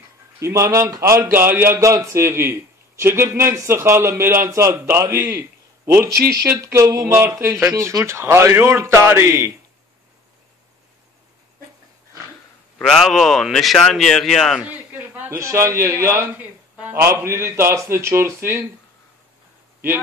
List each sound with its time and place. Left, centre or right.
0.4 s a man's voice: right
1.8 s a man's voice: right
6.4 s a man's voice: right
12.8 s speech: centre
14.6 s a sound: right
15.2 s a man's voice: right